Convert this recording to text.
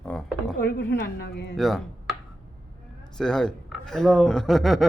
얼굴은 안 나게. 야, say hi. Hello.